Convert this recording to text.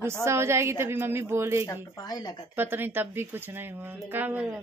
गुस्सा हो जाएगी तभी मम्मी बोलेगी, पता नहीं तब भी कुछ नहीं हुआ। का बोला?